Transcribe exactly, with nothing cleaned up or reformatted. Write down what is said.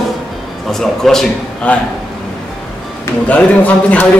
さすが詳しい。はい。もう誰でも簡単に入れ